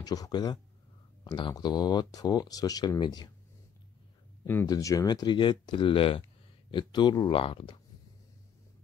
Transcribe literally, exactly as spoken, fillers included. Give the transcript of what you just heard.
نشوفه كده. عندك مكتوب اهوت فوق social media، ان ال geometry جت الطول والعرض.